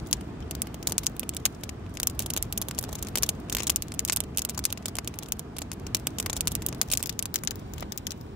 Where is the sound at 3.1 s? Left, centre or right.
Centre.